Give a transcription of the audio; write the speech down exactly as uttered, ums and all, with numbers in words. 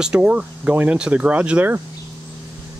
Door going into the garage there.